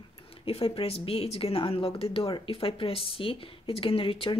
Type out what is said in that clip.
If I press B, it's gonna unlock the door. If I press C, it's gonna return.